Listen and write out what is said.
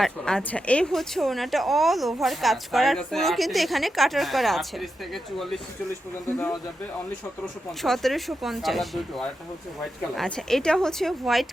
আচ্ছা, এই হচ্ছে ওনাটা অল ওভার কাজ করার, পুরো কিন্তু এখানে কাটার করা আছে। 38 থেকে 44 46 পর্যন্ত দেওয়া যাবে, অনলি 1750। 1750। কালার দুটো, আর একটা হচ্ছে হোয়াইট কালার। আচ্ছা, এটা হচ্ছে হোয়াইট।